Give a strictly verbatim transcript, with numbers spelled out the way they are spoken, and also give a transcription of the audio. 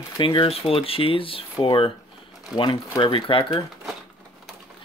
Fingers full of cheese for one for every cracker.